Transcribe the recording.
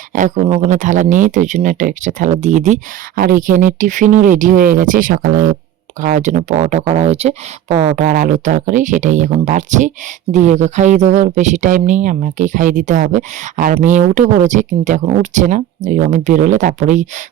এখন ওখানে থালা নেই, তো ওই জন্য একটা এক্সট্রা থালা দিয়ে দিই। আর এখানে টিফিনও রেডি হয়ে গেছে, সকালে খাওয়ার জন্য পরোটা করা হয়েছে, পরোটা আর আলুর তরকারি, সেটাই এখন বাড়ছি। দিয়ে ওকে খাইয়ে দেবো, বেশি টাইম নেই, আমাকেই খাইয়ে দিতে হবে। আর মেয়ে উঠে পড়েছে, কিন্তু এখন উঠছে না, ওই অমিত বেরোলে তারপরেই।